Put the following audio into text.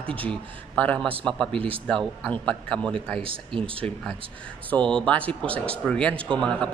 Strategy para mas mapabilis daw ang pagka-monetize sa in-stream ads. So, base po sa experience ko, mga